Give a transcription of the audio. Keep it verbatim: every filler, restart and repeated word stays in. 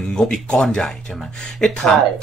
งบอีกก้อนใหญ่ใช่ไหมเอ๊ะถาม ใช่